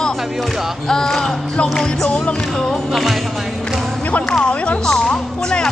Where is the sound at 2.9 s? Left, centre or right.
Centre.